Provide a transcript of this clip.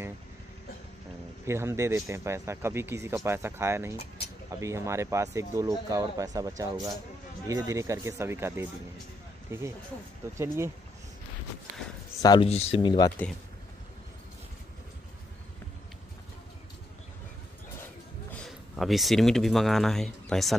हैं, फिर हम दे देते हैं पैसा। कभी किसी का पैसा खाया नहीं। अभी हमारे पास एक दो लोग का और पैसा बचा होगा, धीरे धीरे करके सभी का दे दिए हैं, ठीक है। तो चलिए सालू जी से मिलवाते हैं। अभी सिरमिट भी मंगाना है, पैसा।